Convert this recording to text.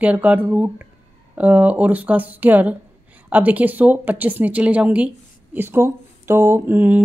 का रूट और उसका स्क्वायर। अब देखिए 125 नीचे ले जाऊंगी इसको, तो।